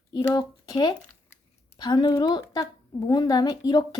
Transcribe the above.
이렇게 반으로 딱 모은 다음에 이렇게.